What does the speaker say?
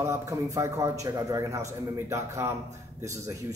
Upcoming fight card, check out dragonhousemma.com. This is a huge